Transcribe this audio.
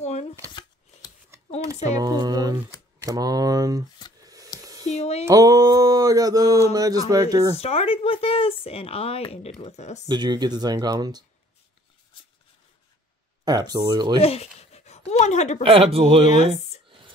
One. I want to say I pulled one. Come on. Healing. Oh, I got the Majespecter. I started with this, and I ended with this. Did you get the same commons? Absolutely. 100%. Absolutely. Yes.